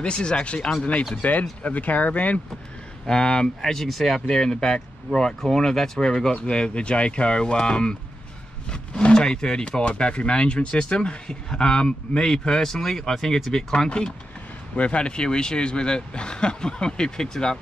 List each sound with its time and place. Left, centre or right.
0.0 s speech: left
1.2 s speech: left
3.1 s speech: left
13.7 s speech: left